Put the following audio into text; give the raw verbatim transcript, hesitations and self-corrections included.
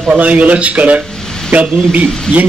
falan yola çıkarak ya bunun bir yeni